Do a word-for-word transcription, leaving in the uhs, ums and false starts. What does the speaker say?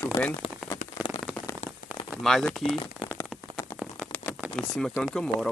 Chovendo. Mas aqui em cima aqui onde que eu moro.